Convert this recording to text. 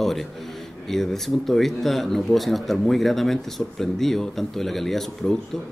Y desde ese punto de vista no puedo sino estar muy gratamente sorprendido tanto de la calidad de sus productos.